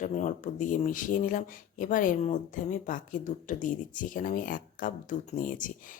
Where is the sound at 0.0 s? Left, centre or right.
Left.